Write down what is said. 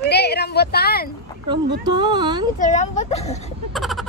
Hindi, rambutan. Rambutan? It's a rambutan.